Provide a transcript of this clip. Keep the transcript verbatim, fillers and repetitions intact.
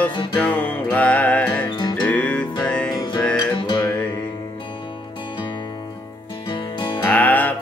I don't like to do things that way. I